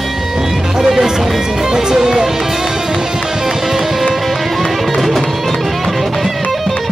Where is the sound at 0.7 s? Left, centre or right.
Centre.